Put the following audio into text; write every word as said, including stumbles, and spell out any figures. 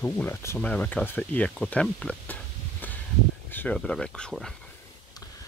Tornet som även kallas för Ekotemplet i södra Växjö.